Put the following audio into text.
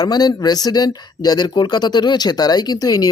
Permanent resident যাদের কলকাতাতে রয়েছে, তারাই কিন্তু এই।